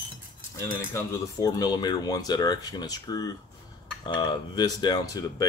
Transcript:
And then it comes with the 4mm ones that are actually going to screw this down to the base.